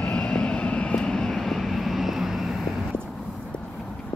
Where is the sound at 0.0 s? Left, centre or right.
Left; by 2.6 s centre.